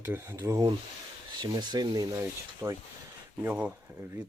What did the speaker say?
Двигун семисильний навіть той, в нього від.